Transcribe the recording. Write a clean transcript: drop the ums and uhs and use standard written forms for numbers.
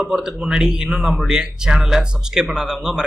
போறதுக்கு முன்னாடி இன்னும் நம்மளுடைய சேனலை சப்ஸ்கிரைப் பண்ணாதவங்க.